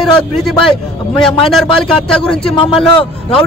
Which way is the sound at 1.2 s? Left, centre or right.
Centre.